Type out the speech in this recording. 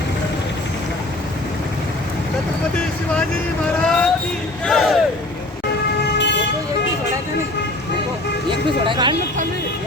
छत्रपती शिवाजी महाराज की. एक बी सोडायचा नाही, एक बी सोडायचा.